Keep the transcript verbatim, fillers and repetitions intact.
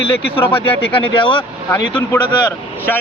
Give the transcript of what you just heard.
लेखी स्वरूपात या ठिकाणी द्यावं आणि इथून पुढे जर शाळे.